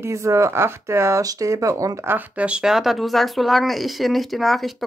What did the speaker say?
Diese 8 der Stäbe und 8 der Schwerter. Du sagst, solange ich hier nicht die Nachricht